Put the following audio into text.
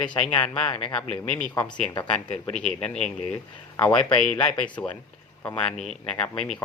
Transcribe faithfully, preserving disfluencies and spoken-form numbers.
ได้ใช้งานมากนะครับ หรือไม่มีความเสี่ยงต่อการเกิดอุบัติเหตุนั่นเอง หรือเอาไว้ไปไล่ไปสวนประมาณนี้นะครับ ไม่มี